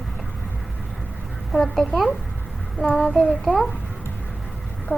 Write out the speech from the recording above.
এবার দেখেন আমাদের এটা।